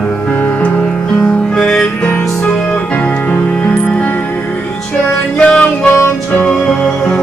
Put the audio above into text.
每日所遇，全仰望主。